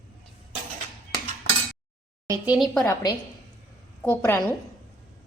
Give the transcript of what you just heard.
તેની પર આપણે કોપરાનું.